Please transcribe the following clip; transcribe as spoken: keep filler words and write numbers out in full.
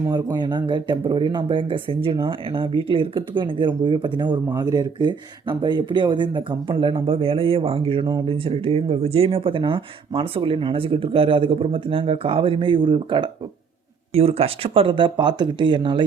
இருக்கும். ஏன்னா அங்கே டெம்பரவரி நம்ம இங்கே செஞ்சோன்னா, ஏன்னா வீட்டில் இருக்கிறதுக்கும் எனக்கு ரொம்பவே பார்த்தீங்கன்னா ஒரு மாதிரியாக இருக்குது. நம்ம எப்படியாவது இந்த கம்பெனியில் நம்ம வேலையே வாங்கிடணும் அப்படின்னு சொல்லிட்டு இங்கே விஜயுமே பார்த்தீங்கன்னா மனசுக்குள்ளேயே நினச்சிக்கிட்டு இருக்காரு. அதுக்கப்புறம் பார்த்தீங்கன்னா இங்கே காவேரியுமே இவர் கட இவர் கஷ்டப்படுறத பார்த்துக்கிட்டு என்னால்.